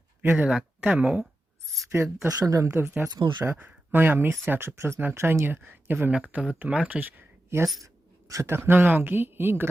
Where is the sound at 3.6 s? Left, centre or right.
Right.